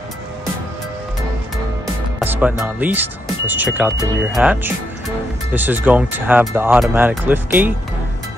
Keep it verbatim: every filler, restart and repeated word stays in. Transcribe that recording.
Last but not least, let's check out the rear hatch. This is going to have the automatic lift gate.